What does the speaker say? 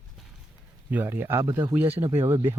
જો આ બધા હુયા છે ને ભાઈ, હવે બે.